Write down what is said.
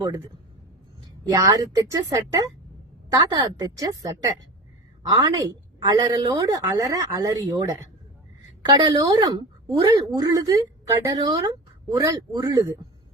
போடுது. யாரு தெச்ச சட்டை? தாத்தா தெச்ச சட்டை. ஆணை அலறலோடு அலற அலறியோட. கடலோரம் உரல் உருளுது, கடலோரம் உரல் உருளுது.